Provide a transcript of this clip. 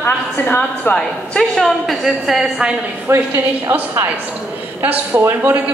18a2. Züchter und Besitzer ist Heinrich Früchtenich aus Heist. Das Fohlen wurde